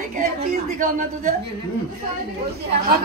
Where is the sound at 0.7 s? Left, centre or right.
Right.